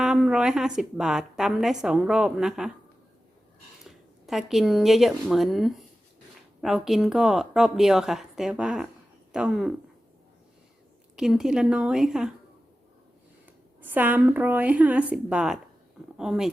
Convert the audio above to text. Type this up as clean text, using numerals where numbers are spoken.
350 บาทตำได้สองรอบนะคะ ถ้ากินเยอะๆเหมือน เรากินก็รอบเดียวค่ะ แต่ว่าต้องกินทีละน้อยค่ะ 350 บาท โอ้ไม่